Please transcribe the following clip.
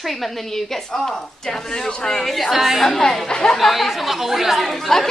Treatment than you. Gets Oh, definitely. Same. Okay. No, he's a lot older.